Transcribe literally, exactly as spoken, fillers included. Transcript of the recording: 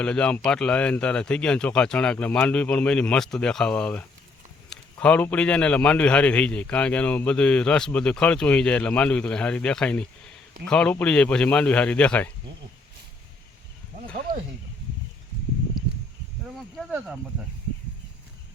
એટલે જો આમ પાટલા આવે ને તારે થઈ ગયા ને ચોખા ચણાક ને માંડવી પણ એની મસ્ત દેખાવા આવે. ખડ ઉપડી જાય ને એટલે માંડવી સારી થઈ જાય, કારણ કે એનું બધું રસ બધું ખડ ચૂહી જાય એટલે માંડવી તો કંઈ સારી દેખાય નહીં. ખડ ઉપડી જાય પછી માંડવી સારી દેખાય. મને ખબર છે ઈ તો. એટલે મને કહેતા હતા બધા.